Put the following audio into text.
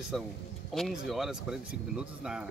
São 11 horas e 45 minutos na